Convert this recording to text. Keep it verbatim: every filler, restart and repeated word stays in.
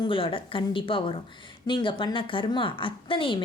உங்களோட கண்டிப்பாக வரும். நீங்கள் பண்ண கர்மா அத்தனையுமே.